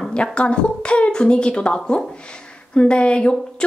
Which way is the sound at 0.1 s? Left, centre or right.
Left.